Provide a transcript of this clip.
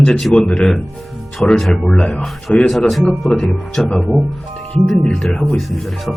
현재 직원들은 저를 잘 몰라요. 저희 회사가 생각보다 되게 복잡하고 되게 힘든 일들을 하고 있습니다. 그래서.